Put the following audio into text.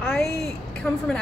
I come from an